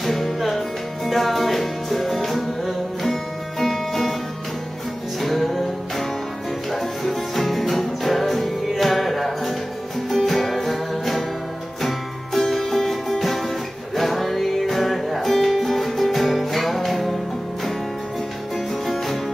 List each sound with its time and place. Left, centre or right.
0.0 s music: centre
5.2 s music: centre
12.4 s music: centre